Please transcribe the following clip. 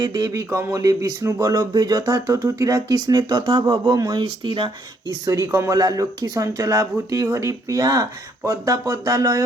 দেবী কমলে বিষ্ণু বলভ্যে যথার্থ থুতিরা কৃষ্ণে তথা ভব মহিষ্ঠিরা। ঈশ্বরী কমলা লক্ষ্মী সঞ্চলা ভূতি হরিপ্রিয়া পদ্মা পদ্মালয়।